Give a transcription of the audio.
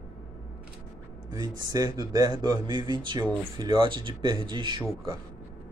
26/10/2021, filhote de perdiz chuca.